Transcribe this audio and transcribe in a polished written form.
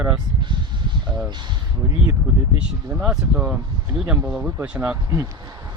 Раз влітку 2012-го людям було виплачено.